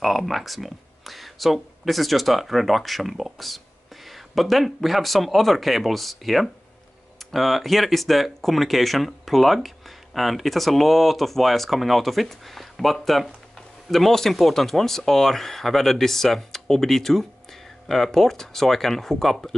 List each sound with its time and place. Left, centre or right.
0.0 s speech: centre